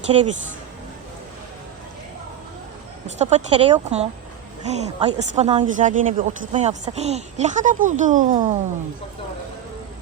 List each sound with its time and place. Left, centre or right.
3.2 s a woman's voice: centre